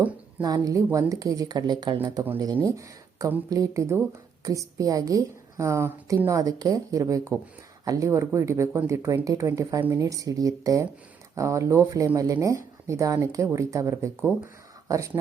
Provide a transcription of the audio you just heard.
ನಾನಿಲ್ಲಿ 1 ಕೆಜಿ ಕಡಲೆಕಾಳನ್ನ ತೊಗೊಂಡಿದ್ದೀನಿ. ಕಂಪ್ಲೀಟ್ ಇದು ಕ್ರಿಸ್ಪಿಯಾಗಿ ತಿನ್ನೋ ಅದಕ್ಕೆ ಇರಬೇಕು. ಅಲ್ಲಿವರೆಗೂ ಹಿಡಿಬೇಕು. ಒಂದು 20-25 ಮಿನಿಟ್ಸ್ ಹಿಡಿಯುತ್ತೆ. ಲೋ ಫ್ಲೇಮಲ್ಲೇ ನಿಧಾನಕ್ಕೆ ಹುರಿತಾ ಬರಬೇಕು. ಅರಿಶಿನ.